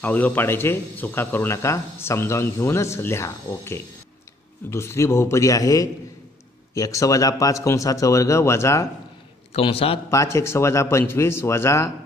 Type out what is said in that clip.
अवयव पाडायचे चुका करू नका, समजावून घेऊनच लिहा. ओके. दुसरी बहुपदी आहे एक्स वजा 5 कंसाचा वर्ग वजा कंसात 5 एक्स वजा 25 वजा.